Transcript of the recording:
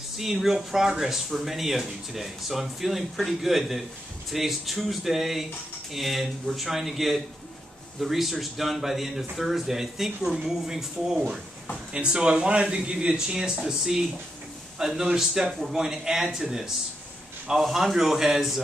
Seen real progress for many of you today, so I'm feeling pretty good that today's Tuesday and we're trying to get the research done by the end of Thursday. I think we're moving forward. And so I wanted to give you a chance to see another step we're going to add to this. Alejandro has